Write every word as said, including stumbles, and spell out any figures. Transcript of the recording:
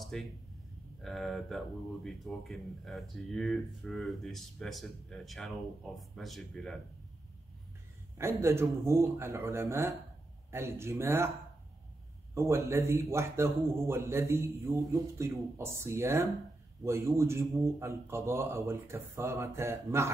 Uh, that we will be talking uh, to you through this blessed uh, channel of Masjid Bilal. عند جمهور العلماء الجماع هو الذي وحده هو الذي يبطل الصيام ويوجب القضاء والكفارة معا.